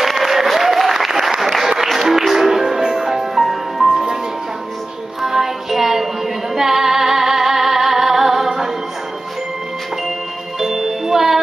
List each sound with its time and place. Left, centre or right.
0.0 s applause: centre
2.0 s music: centre
3.8 s music: centre
5.2 s music: centre
6.5 s female singing: centre
10.6 s music: centre